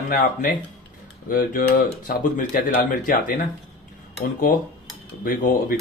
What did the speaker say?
आपने जो साबुत मिर्ची आती है, लाल मिर्ची आती है ना, उनको भिगो।